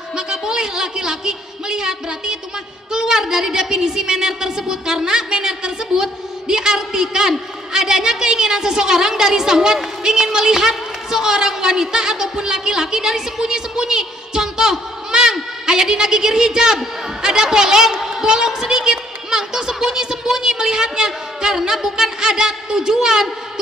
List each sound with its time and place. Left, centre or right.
0.1 s a woman's voice: centre